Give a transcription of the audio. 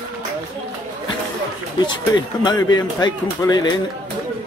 Between Amobi and Peg completely.